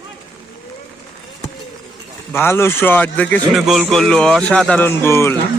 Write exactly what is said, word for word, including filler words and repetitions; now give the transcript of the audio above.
ভালো শট, দেখে শুনে গোল করলো, অসাধারণ গোল।